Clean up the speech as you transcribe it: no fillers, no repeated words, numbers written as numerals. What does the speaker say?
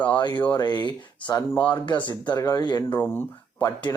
ஆகியோரை சன்மார்க்க சித்தர்கள் என்றும், பட்டின.